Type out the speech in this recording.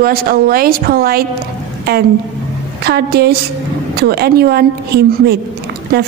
Was always polite and courteous to anyone he met.